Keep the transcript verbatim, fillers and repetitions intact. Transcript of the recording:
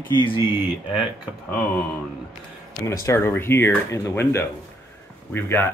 Speakeasy at Capone. I'm gonna start over here in the window. We've got